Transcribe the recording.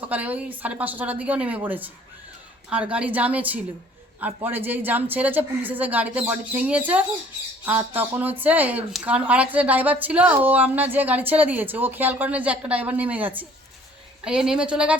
সকালে ওই 5:30 6টার দিকেও নেমে পড়েছে, আর গাড়ি জামে ছিল। আর পরে যেই জাম ছেড়েছে, পুলিশ এসে গাড়িতে বডি ঠেঙিয়েছে। আর তখন হচ্ছে কারণ আর একটা ড্রাইভার ছিল, ও আপনার যে গাড়ি ছেড়ে দিয়েছে, ও খেয়াল করেনি যে একটা ড্রাইভার নেমে গেছে, আর এ নেমে চলে গেছে।